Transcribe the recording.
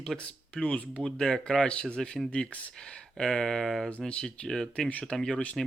Simplex Plus буде краще за Findix, значить, тим, що там є ручний.